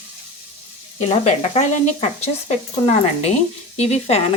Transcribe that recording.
ఇలా బెండకాయలన్నీ కట్ చేసి పెట్టుకున్నానండి. ఇవి ఫ్యాన్.